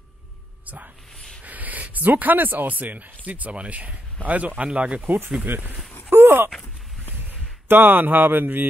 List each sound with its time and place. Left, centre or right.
1.4 s speech: right
5.0 s speech: right
6.0 s groan: right
7.2 s speech: right